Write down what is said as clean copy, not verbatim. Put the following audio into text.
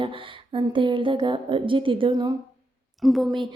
ಅಂತ ಹೇಳಿದಾಗ ಅಜಿತ್ ಇದ್ದವನು ಭೂಮಿ.